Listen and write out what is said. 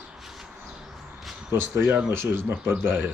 Постоянно щось нападає.